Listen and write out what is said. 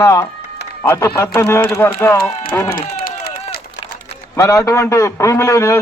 అతి పెద్ద నియోజకవర్గం భీమిలి. మరి అటువంటి భీమిలి.